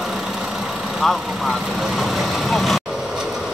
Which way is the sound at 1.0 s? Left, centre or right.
Centre.